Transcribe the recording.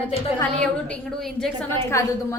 તે તો ખાલી એવડું ટીંગડું ઇન્જેક્શન જ ખાધું હતું.